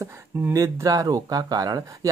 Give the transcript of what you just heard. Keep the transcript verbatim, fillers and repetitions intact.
निद्रा रोग का कारण।